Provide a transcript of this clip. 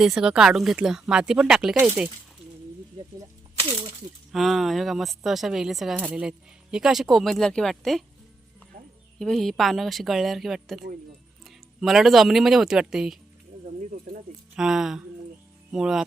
ते सगळं काढून घेतलं. माती पण टाकली का इथे? हां, हे बघा, मस्त अशा वेली सगळ्या झालेल्या आहेत. ही का अशी कोमेजल्यासारखी वाटते? ही बघ, ही पानं कशी गळल्यासारखी वाटतात. मला वाटतं जमिनीमध्ये होती वाटते ही. जमिनीत होतं ना ते. हां, मुळं.